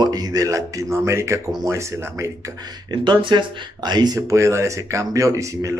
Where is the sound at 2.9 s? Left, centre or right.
Right.